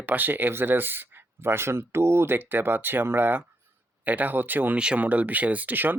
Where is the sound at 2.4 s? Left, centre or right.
Right.